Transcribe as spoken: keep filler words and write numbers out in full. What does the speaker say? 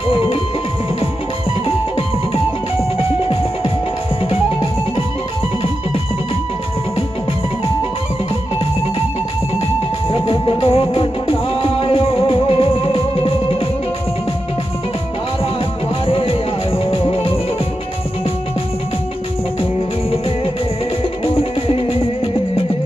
જગતનો કંટાળ્યો તારા દ્વારે આવ્યો, કટોરી લેજે.